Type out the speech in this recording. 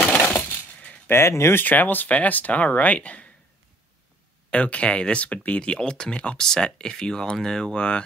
Bad news travels fast. All right. Okay, this would be the ultimate upset if you all know.